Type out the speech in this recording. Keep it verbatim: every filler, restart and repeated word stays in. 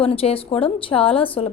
చేసుకోవడం చాలా సులభం.